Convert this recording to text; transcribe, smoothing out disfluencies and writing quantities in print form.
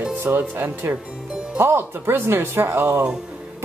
So let's enter. Halt! The prisoner's trying. Oh.